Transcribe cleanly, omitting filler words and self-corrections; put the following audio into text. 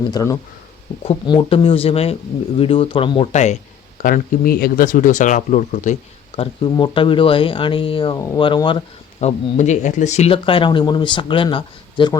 मित्रांनो, खूप मोठं म्युझियम आहे. व्हिडिओ थोडा मोठा आहे, कारण की मी एकदाच व्हिडिओ सगळा अपलोड करतो आहे, कारण की मोठा व्हिडिओ आहे आणि वारंवार म्हणजे यातलं शिल्लक काय राहू नये म्हणून मी सगळ्यांना जर कोणा.